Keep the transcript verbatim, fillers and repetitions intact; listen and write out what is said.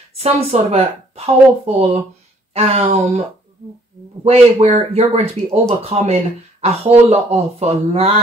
Some sort of a powerful um, way where you're going to be overcoming a whole lot of uh,